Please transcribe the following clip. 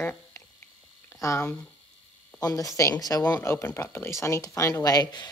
On the thing, so it won't open properly. So I need to find a way.